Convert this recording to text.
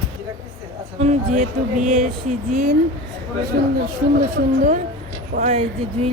যেহেতু বিয়ের সিজন, সুন্দর সুন্দর সুন্দর এই যে।